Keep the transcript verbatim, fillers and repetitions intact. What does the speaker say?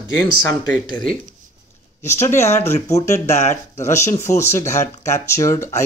Gained some territory. Yesterday I had reported that the Russian forces had captured.